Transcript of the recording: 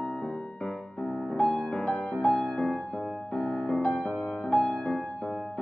(no speech)